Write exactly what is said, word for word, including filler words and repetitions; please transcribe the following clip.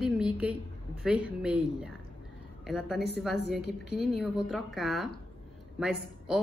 De Mickey vermelha. Ela tá nesse vasinho aqui pequenininho, eu vou trocar. Mas